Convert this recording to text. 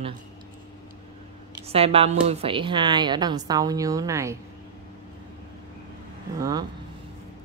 Size 30,2 ở đằng sau như thế này. Đó.